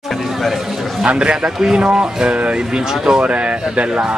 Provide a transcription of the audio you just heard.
Andrea D'Aquino, il vincitore della